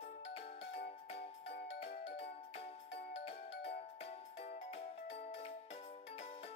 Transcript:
(no speech)